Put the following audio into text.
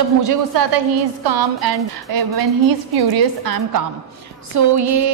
जब मुझे गुस्सा आता है, he is calm and when he is furious, I am calm. So ये।